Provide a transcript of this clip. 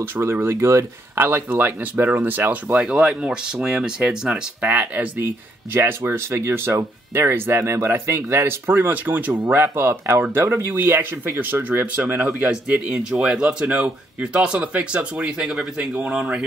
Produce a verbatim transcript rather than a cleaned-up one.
Looks really, really good. I like the likeness better on this Aleister Black. I like more slim. His head's not as fat as the Jazwares figure, so there is that, man. But I think that is pretty much going to wrap up our W W E Action Figure Surgery episode, man. I hope you guys did enjoy. I'd love to know your thoughts on the fix-ups. What do you think of everything going on right here?